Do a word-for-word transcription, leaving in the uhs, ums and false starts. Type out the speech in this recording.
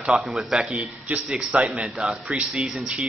Talking with Becky, just the excitement, uh, preseason's here.